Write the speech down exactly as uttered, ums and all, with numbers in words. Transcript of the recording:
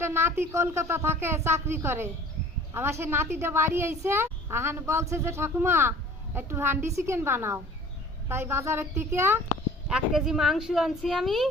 একটা নাতি কলকাতা থাকে, চাকরি করে। আমার সে নাতিটা বাড়ি আইছে, আহান বলছে যে ঠাকুমা একটু হান্ডি চিকেন বানাও। তাই বাজারের থেকে এক কেজি মাংস আনছি আমি।